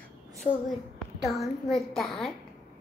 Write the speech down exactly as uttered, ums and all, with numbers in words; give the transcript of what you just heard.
So we're done with that.